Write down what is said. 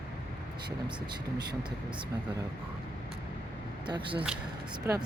778 roku. Także sprawdzę.